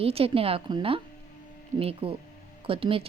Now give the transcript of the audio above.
ఈ చట్నీ కాకుండా మీకు కొత్తిమీర.